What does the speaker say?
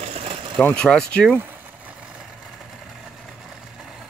Don't trust you?